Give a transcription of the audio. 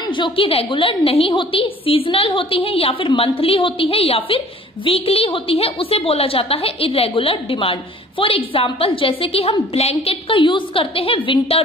जो कि रेगुलर नहीं होती, सीजनल होती है या फिर मंथली होती है या फिर वीकली होती है, उसे बोला जाता है irregular demand. For example, जैसे कि हम ब्लैंकेट का यूज करते हैं विंटर।